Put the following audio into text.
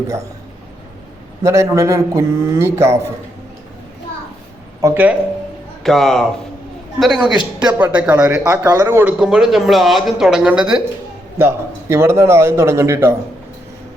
എന്നിട്ട് അതിന്റെ ഉള്ളിലൊരു കുഞ്ഞി calf. Okay, calf. എന്നിട്ട് നിങ്ങൾക്ക് ഇഷ്ടപ്പെട്ട കളറ്, ആ കളർ കൊടുക്കുമ്പോഴും നമ്മൾ ആദ്യം തുടങ്ങേണ്ടത് ഇതാ ഇവിടെ നിന്നാണ് ആദ്യം തുടങ്ങേണ്ടത് കേട്ടോ.